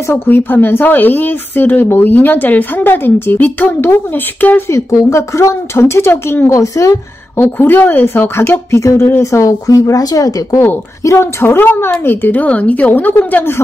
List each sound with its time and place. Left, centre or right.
0.1 s speech: left
4.6 s speech: left
7.3 s speech: left
11.1 s speech: left